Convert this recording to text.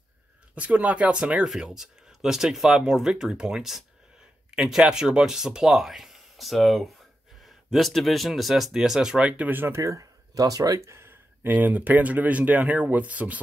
Let's go knock out some airfields. Let's take 5 more victory points and capture a bunch of supply. So this division, the SS Reich division up here, Das Reich, and the Panzer division down here with some